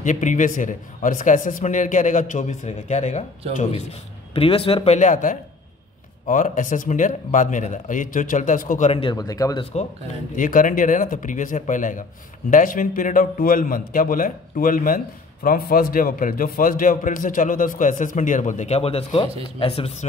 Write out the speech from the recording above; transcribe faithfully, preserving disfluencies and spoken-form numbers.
ये previous year है और इसका असेसमेंट ईयर क्या रहेगा? चौबीस रहेगा। क्या रहेगा? चौबीस। प्रीवियस ईयर पहले आता है और असेसमेंट ईयर बाद में रहता है, और ये जो चलता है उसको करंट ईयर बोलते हैं। क्या बोलते हैं उसको? ये करंट ईयर है ना, तो प्रीवियस ईयर पहले आएगा। Dash in period of twelve month, क्या बोला है? Twelve month from first day of April. जो first day of April से चालू होता है उसको असेसमेंट ईयर बोलते हैं। क्या बोलते हैं उसको?